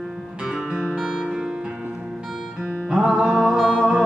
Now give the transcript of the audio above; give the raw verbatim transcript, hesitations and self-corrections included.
Ah.